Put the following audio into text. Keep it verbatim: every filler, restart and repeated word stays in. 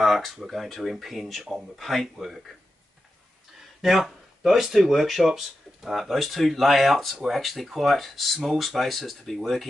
Marks were going to impinge on the paintwork. Now, those two workshops, uh, those two layouts were actually quite small spaces to be working.